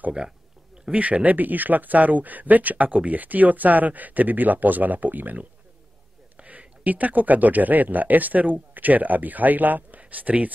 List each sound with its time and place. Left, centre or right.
0.9 s speech: right
6.3 s speech: right